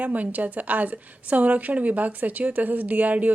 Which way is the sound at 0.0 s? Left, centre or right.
Right.